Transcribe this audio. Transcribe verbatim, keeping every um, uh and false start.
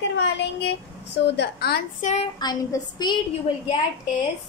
करवा लेंगे। So the answer, I mean the speed you will get is.